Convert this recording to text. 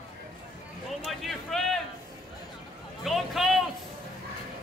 Oh, my dear friends, Gold Coast!